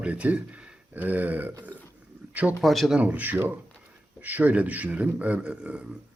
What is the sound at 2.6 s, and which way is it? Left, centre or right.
Speech, centre.